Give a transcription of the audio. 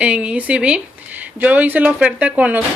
En ECB. Yo hice la oferta con los